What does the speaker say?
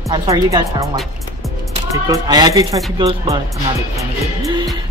I'm sorry, you guys, I don't like pickles. I actually try pickles, but I'm not a big fan of it.